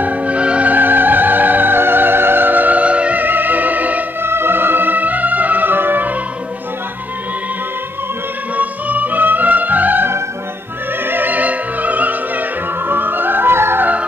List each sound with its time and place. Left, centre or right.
0.0 s music: right
0.7 s music: right
3.3 s music: right
4.2 s music: right
8.5 s music: right
11.1 s opera: right